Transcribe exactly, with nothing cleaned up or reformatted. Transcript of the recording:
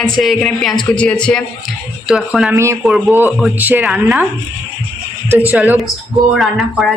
আছে, এখানে পেঁয়াজ কুচি আছে। তো এখন আমি করব হচ্ছে রান্না। তো চলো গো, রান্না করা।